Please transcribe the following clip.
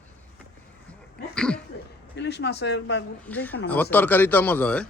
ইলিশ মাছের বা যে কোনো আবার তরকারি তো মজা হয়।